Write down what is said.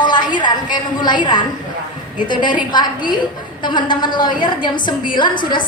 Lahiran, kayak nunggu lahiran gitu. Dari pagi teman-teman lawyer jam 9 sudah.